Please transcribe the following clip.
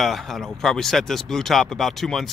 I don't know, probably set this Bluetop about 2 months